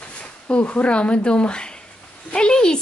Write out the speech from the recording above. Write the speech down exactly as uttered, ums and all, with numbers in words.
Ух, ура, мы дома. Алис!